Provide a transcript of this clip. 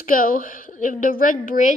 Go. The red bridge.